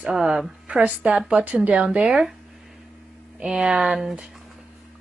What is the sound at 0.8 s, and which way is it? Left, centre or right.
A woman's voice, right.